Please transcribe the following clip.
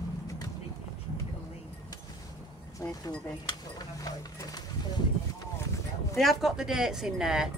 Where to be? They have got the dates in there.